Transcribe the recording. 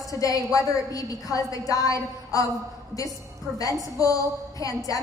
Today, whether it be because they died of this preventable pandemic.